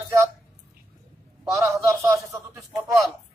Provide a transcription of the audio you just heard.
राज्यात 12,637 कोतवाल.